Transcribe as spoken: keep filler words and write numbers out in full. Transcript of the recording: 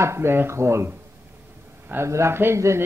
לאכול. ולכן זה.